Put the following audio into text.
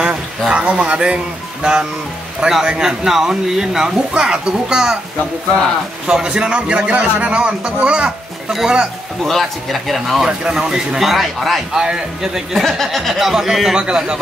Kanggo Mang Adeng dan reng-rengan. Naon ieu naon? Buka tuh buka. Gak buka. Sok isina naon kira-kira isina naon? Teguh lah. Teguh lah. Teguh heula sih kira-kira naon. Kira-kira naon isina? Orai, orai. Ayo kita kita. Tabak tabak lah tabak.